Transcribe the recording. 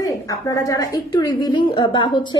আপনারা যারা একটু রিভিলিং বা হচ্ছে।